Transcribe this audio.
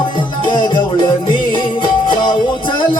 गवळणी जाऊ चला.